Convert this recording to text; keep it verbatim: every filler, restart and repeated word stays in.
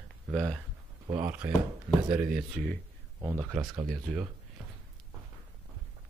Və bu arxaya nəzər edəcəyik. Onu da kraskalayacağıq.